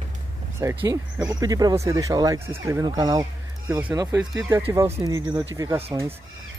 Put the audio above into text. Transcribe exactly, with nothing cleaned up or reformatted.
Certinho? Eu vou pedir para você deixar o like, se inscrever no canal se você não for inscrito e ativar o sininho de notificações.